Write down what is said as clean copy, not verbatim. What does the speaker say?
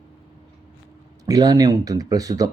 ఇలానే ఉంటుంది ప్రస్తుతం.